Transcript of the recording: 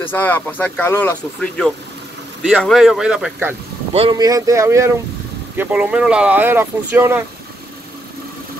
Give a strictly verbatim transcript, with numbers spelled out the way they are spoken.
Sabe, a pasar calor, a sufrir yo. Días bellos para ir a pescar. Bueno, mi gente, ya vieron que por lo menos la ladera funciona.